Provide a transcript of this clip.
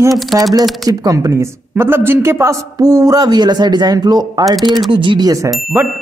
है fabless chip companies, मतलब जिनके पास पूरा VLSI design flow RTL to GDS है, बट